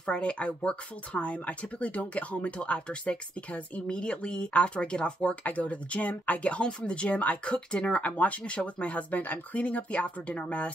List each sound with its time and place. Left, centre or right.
0.0 s speech: left